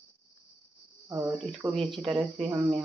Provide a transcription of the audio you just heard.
और इसको भी अच्छी तरह से हम।